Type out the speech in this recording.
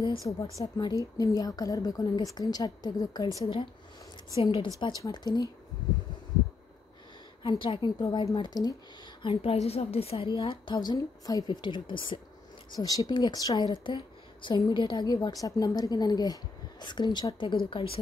So WhatsApp ಮಾಡಿ, ನಿಮ್ಗೆ ಯಾವ ಕಲರ್ ಬೇಕೋ ನನಗೆ ಸ್ಕ್ರೀನ್ಶಾಟ್ ತೆಗೆದು ಕಳಿಸಿದ್ರೆ same day dispatch ಮಾಡ್ತೀನಿ and tracking provide ಮಾಡ್ತೀನಿ. And prices of the saree are ₹1550. So shipping extra ಇರುತ್ತೆ. ಸೊ ಇಮಿಡಿಯೇಟಾಗಿ ವಾಟ್ಸಪ್ ನಂಬರ್ಗೆ ನನಗೆ ಸ್ಕ್ರೀನ್ಶಾಟ್ ತೆಗೆದು ಕಳಿಸಿದ್ರೆ.